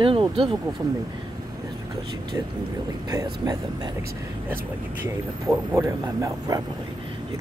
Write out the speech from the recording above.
A little difficult for me. It's because you didn't really pass mathematics. That's why you can't even pour water in my mouth properly. You